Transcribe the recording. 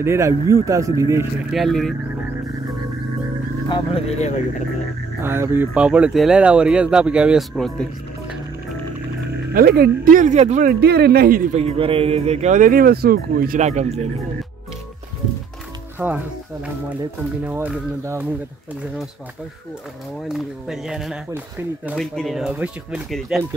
ډېره ویو تاسو لیدی شئ، خیال لري. پاپړ تیلی پکې پرته ده. پاپړ تیلی دا ورګیز دا پکې اویس پروت دی. هلکه ډېر زیات ډېرې نهې دي پکې ګورې دې ځای کې، او د دې به څوک وایي چې دا کوم ځای دی. ها، السلام علیکم مینوالو. نو دا موږ د خپل ځای نه اوس واپس شو او روان یو خپل کلي ته. خپل کلي نه واپس شو، خپل کلي ته.